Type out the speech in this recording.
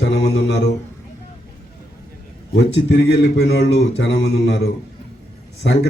చాలా మంది ఉన్నారు, వచ్చి తిరిగి వెళ్ళిపోయిన వాళ్ళు చాలా మంది ఉన్నారు.